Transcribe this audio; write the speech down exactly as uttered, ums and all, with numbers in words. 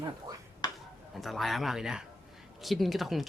อันตรายมากเลยนะ คลิปนี้ก็ต้องคง